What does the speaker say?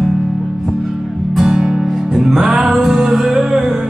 And my lover.